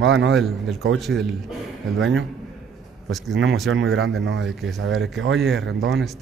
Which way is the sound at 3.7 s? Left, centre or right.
Right.